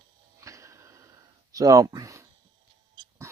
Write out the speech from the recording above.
So,